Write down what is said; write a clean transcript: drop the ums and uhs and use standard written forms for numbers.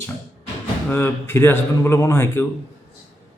ফিরে আসবেন বলে মনে হয় কেউ?